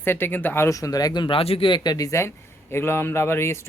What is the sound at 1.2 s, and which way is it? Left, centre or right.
Speech, left.